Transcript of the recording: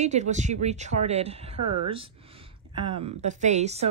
She did was she recharted hers, the face. So